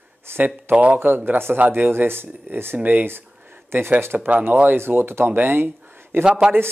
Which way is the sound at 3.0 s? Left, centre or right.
Right.